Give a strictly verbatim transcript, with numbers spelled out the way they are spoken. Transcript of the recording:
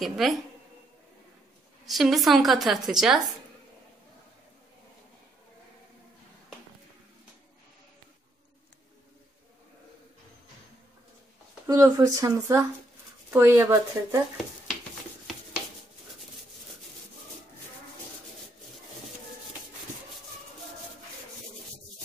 Gibi. Şimdi son katı atacağız. Rulo fırçamıza boyaya batırdık.